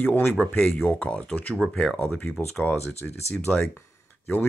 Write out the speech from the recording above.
You only repair your cars. Don't you repair other people's cars? It seems like the only